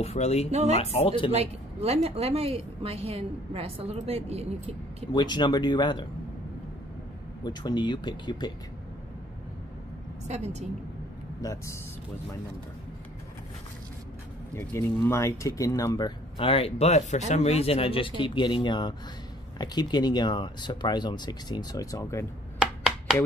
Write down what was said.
Really? No, my ultimate. Like let my hand rest a little bit. You keep going. Which Number do you rather? Which one do you pick? You pick. 17. That's was my number. You're getting my ticket number. All right, but for some reason I just keep getting I keep getting surprised on 16, so it's all good. Here.